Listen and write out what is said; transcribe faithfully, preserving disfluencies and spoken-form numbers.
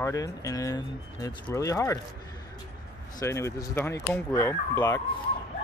Hardened, and it's really hard. So anyway, this is the honeycomb grill, black.